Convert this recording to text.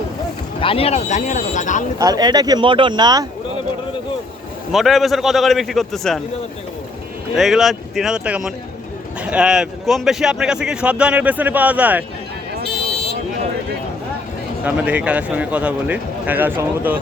আর এটা কি মটর না? মটরের বেসন কত করে বিক্রি করতেছেন? এগুলা 3000 টাকা মন। কম বেশি আপনার কাছে কি সব ধরনের বেসনই পাওয়া যায়? আমরা দেখি কাকার সঙ্গে কথা বলি। কাকা সম্ভবত।